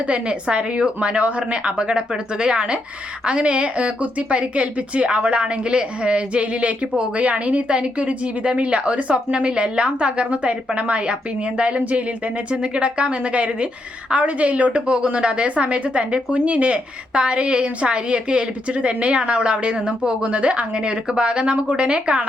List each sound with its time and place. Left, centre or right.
0.1 s a woman's voice: right